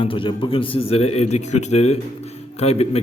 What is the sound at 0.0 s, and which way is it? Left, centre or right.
A man's voice, left.